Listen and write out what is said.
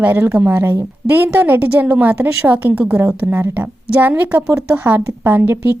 Viral గా మారాయి. దీంతో నెటిజన్లు మాత్రం షాకింగ్ కు గురవుతున్నారట. జాన్వీ కపూర్ తో హార్దిక్ పాండ్యా పీక్.